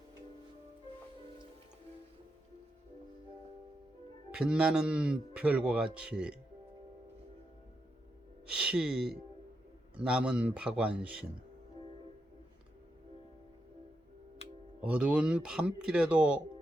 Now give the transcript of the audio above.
빛나는 별과 같이 시 남은 박완신. 어두운 밤길에도